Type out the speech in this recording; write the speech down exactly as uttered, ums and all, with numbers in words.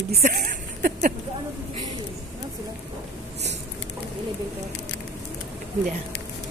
Gisa. Ano sila? Elevator. Hindi ah.